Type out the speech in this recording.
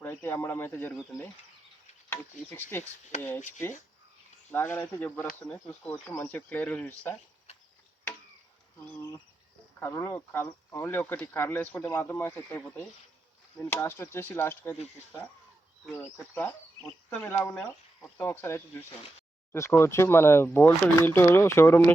ఇప్పుడైతే అమ్మడం అయితే జరుగుతుంది. 60 HP నాగలు అయితే జబర్దస్త్ ఉన్నాయి, చూసుకోవచ్చు. మంచిగా క్లియర్గా చూపిస్తా. కర్రలు ఓన్లీ ఒకటి కర్రలు వేసుకుంటే మాత్రం మనకి సెట్ అయిపోతాయి. దీని కాస్ట్ వచ్చేసి లాస్ట్కి అయితే చూపిస్తా, ఇప్పుడు చెప్తా. మొత్తం ఎలా ఉన్నాయో మొత్తం ఒకసారి అయితే చూసేయండి, చూసుకోవచ్చు. మన బోల్ట్ వీల్ట్ షోరూమ్.